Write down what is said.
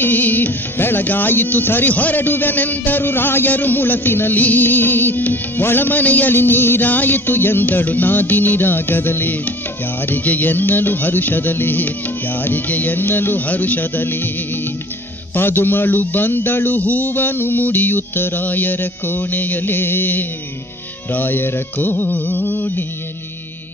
ಬೆಳಗಾಯಿತು ಸರಿ ಹೊರಡುವೆನೆಂದರು ರಾಯರು ಮುಳಸಿನಲಿ. ಒಳಮನೆಯಲ್ಲಿ ನೀರಾಯಿತು ಎಂದಳು ನಾದಿನಿ ರಾಗದಲ್ಲಿ, ಯಾರಿಗೆ ಎನ್ನಲು ಹರುಷದಲ್ಲಿ, ಯಾರಿಗೆ ಎನ್ನಲು ಹರುಷದಲ್ಲಿ. ಪದುಮಳು ಬಂದಳು ಹೂವನು ಮುಡಿಯುತ್ತ ರಾಯರ ಕೋಣೆಯಲೇ, ರಾಯರ ಕೋಣೆಯಲೇ.